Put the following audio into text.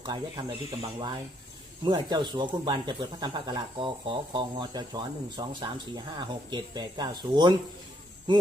กายธรรมในที่กำบังไว้ เมื่อเจ้าสัวคุณบันจะเปิดพระธรรมภกละกขคงจฉ1 2 3 4 5 6 7 8 9 0